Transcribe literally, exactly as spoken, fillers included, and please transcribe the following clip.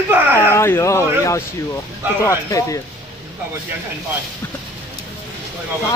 哎呦，夭寿哦，这多少的？两百块钱，两百。